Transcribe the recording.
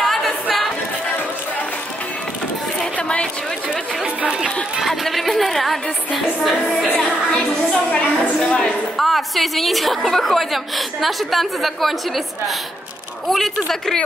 Радостно. Это мои чувства. Одновременно радостно. А, все, извините, выходим. Наши танцы закончились. Улица закрылась.